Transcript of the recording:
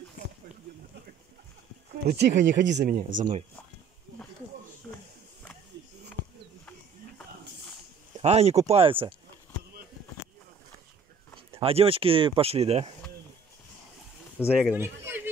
Ну тихо, не ходи за меня, за мной. А, они купаются. А девочки пошли, да? За ягодами.